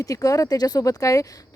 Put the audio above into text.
ती कर, त्याच्यासोबत काय.